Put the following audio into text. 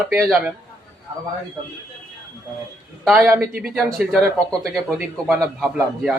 পেয়ে যাবেন। তাই আমি টিভি 10 শিলচরের পক্ষ থেকে প্রদীপ কুমার নাথ ভাবলাম যে।